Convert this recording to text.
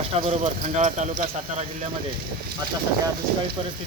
महाराष्ट्राबरोबर खंडाळा तालुका, सातारा जिल्ह्यामध्ये आता सध्या दुष्काळी परिस्थिती.